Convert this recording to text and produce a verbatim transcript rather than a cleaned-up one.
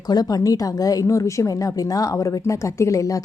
கொலை பண்ணிட்டாங்க. இன்னொரு விஷயம் என்ன அப்படின்னா, அவரை வெட்டின கத்திகள் எல்லாத்தையும்.